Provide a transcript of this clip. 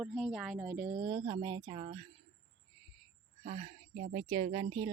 ให้ยายหน่อยเด้อค่ะแม่จ๋า ค่ะ เดี๋ยวไปเจอกันที่